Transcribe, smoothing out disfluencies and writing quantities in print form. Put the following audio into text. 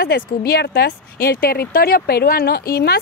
Descubiertas en el territorio peruano y más.